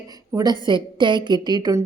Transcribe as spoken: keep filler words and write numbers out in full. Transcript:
ഇവിടെ സെറ്റായി കിട്ടിയിട്ടുണ്ട്.